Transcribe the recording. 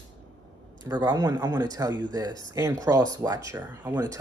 Virgo, I want to tell you this, and cross watcher. I want to tell